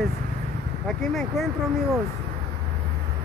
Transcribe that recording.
Aquí me encuentro, amigos.